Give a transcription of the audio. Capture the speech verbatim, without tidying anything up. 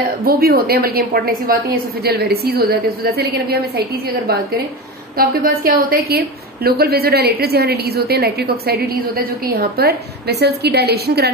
वो भी होते हैं, बल्कि इंपॉर्टेंट ऐसी बात नहीं है, एसोफेजियल वेरिसीज हो जाते हैं उस वजह से। लेकिन अभी हम एसाइटिस की अगर बात करें तो आपके पास क्या होता है कि लोकल वेजोडायलेटर्स यहाँ रिलीज होते हैं, nitric oxide release होता है जो कि यहाँ पर वेसल्स की डायलेशन कराने।